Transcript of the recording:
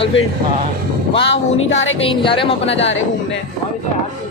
हाँ। वहाँ वो नहीं जा रहे, कहीं नहीं जा रहे, हम अपना जा रहे घूमने।